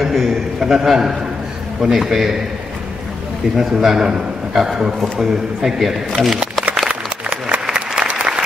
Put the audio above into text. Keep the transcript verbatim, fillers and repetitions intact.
ก็คือพระท่าน พลเอกเปรม ติณสูลานนท์นะครับโปรดปรบมือให้เกียรติท่าน